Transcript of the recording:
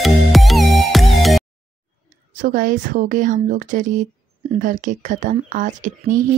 So guys, हो गए हम लोग चरी भर के ख़त्म। आज इतनी ही।